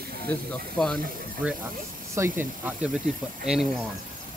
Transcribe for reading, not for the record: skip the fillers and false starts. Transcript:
This is a fun, great, exciting activity for anyone.